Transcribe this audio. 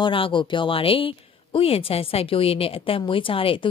ဘောထားကိုပြောပါတယ်။ ဥယျာဉ်ခြံစိုက်ပျိုးရေးနဲ့အသက်မွေးကြတဲ့သူ